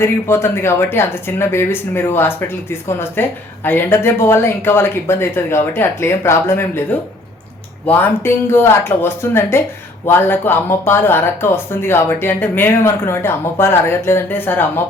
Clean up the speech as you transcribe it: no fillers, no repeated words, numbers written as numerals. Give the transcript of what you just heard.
తిరిగిపోతుంది కాబట్టి అంత చిన్న బేబీస్ని మీరు హాస్పిటల్కి తీసుకొని వస్తే ఆ ఎండ దెబ్బ వల్ల ఇంకా వాళ్ళకి ఇబ్బంది అవుతుంది కాబట్టి అట్లా ఏం ప్రాబ్లం ఏం లేదు. వామిటింగ్ అట్లా వస్తుందంటే వాళ్ళకు అమ్మ పాలు అరక్క వస్తుంది కాబట్టి, అంటే మేమేమనుకున్నామంటే అమ్మ పాలు అరగట్లేదంటే సరే అమ్మ